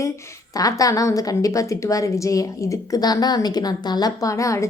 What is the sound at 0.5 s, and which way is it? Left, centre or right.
A woman's voice, left.